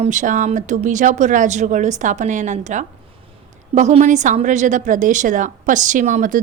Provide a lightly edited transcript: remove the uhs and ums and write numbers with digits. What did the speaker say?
ವಂಶ ಮತ್ತು ಬಿಜಾಪುರ ರಾಜರುಗಳು ಸ್ಥಾಪನೆಯ ನಂತರ ಬಹುಮನಿ ಸಾಮ್ರಾಜ್ಯದ ಪ್ರದೇಶದ ಪಶ್ಚಿಮ ಮತ್ತು.